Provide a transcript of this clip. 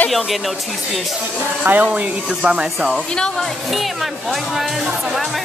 He don't get no teaspoons. I only eat this by myself. You know what? He ain't my boyfriend, so why am I?